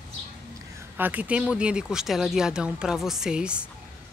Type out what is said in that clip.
Aqui tem mudinha de costela de Adão para vocês.